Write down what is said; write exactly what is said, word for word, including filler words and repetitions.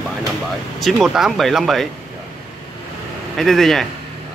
Bảy năm bảy. chín một tám bảy năm bảy. Anh tên gì nhỉ?